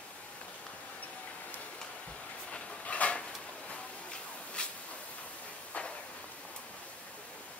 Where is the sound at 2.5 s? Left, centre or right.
Left.